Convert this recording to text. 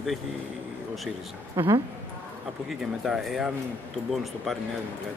Έχει ο ΣΥΡΙΖΑ. Από εκεί και μετά, εάν τον μπόνους το πάρει η Νέα Δημοκρατία,